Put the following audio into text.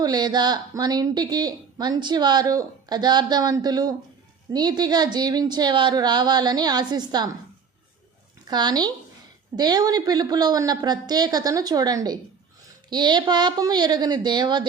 లేదా మన ఇంటికి మంచివారు, యథార్థవంతులు, నీతిగా జీవించేవారు రావాలని ఆశిస్తాం. కానీ దేవుని పిలుపులో ఉన్న ప్రత్యేకతను చూడండి. ఏ పాపము ఎరుగని.